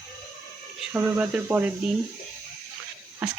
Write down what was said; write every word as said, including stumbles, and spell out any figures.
শবে বরাতের পরের দিন। আজকে।